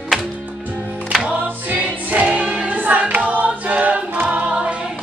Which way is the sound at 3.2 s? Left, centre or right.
Right.